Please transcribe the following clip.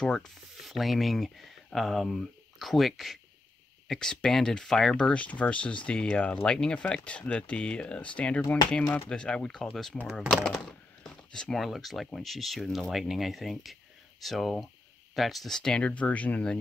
Short, flaming, quick, expanded fireburst versus the lightning effect that the standard one came up. This, I would call this more of a, this more looks like when she's shooting the lightning, I think. So that's the standard version, and then